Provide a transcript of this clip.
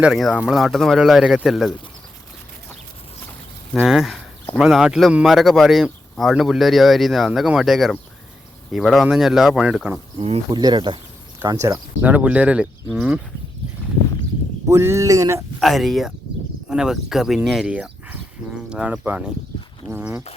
ഇറങ്ങിയതാണ്. നമ്മുടെ നാട്ടിൽ നിന്ന് പോലെയുള്ള അരകത്തല്ലത്. നമ്മുടെ നാട്ടിൽ ഉമ്മാരൊക്കെ പറയും ആടിന് പുല്ലരിയ അരിയുന്ന അന്നൊക്കെ മടിയാക്കരം. ഇവിടെ വന്നു കഴിഞ്ഞാൽ എല്ലാ പണിയെടുക്കണം. പുല്ലരട്ടെ, കാണിച്ചു തരാം. ഇതാണ് പുല്ലേരൽ. പുല്ലിങ്ങനെ അരിയ, ഇങ്ങനെ വെക്കുക, പിന്നെ അരിയ. അതാണ് പണി.